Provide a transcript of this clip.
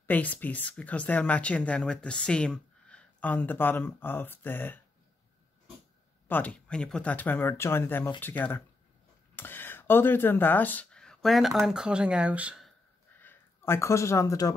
base piece, because they'll match in then with the seam on the bottom of the body when you put that, when we're joining them up together. Other than that, when I'm cutting out, I cut it on the double.